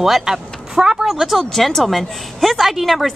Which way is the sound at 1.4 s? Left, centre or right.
Centre.